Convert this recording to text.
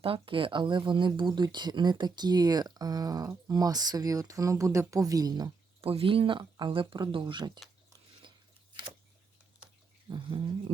Атаки, але вони будуть не такі масові. От воно буде повільно. Повільно, але продовжать. Угу.